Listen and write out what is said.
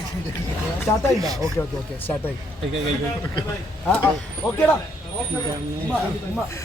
സ്റ്റാർട്ടായിണ്ടാ? Okay okay okay, സ്റ്റാർട്ടായി. ആ, ഓക്കേടാ. ഉമ്മ, ഉമ്മ.